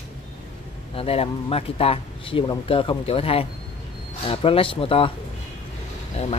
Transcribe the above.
Đây là Makita sử dụng động cơ không chổi than, brushless motor, mã.